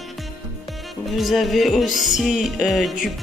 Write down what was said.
Vous avez aussi du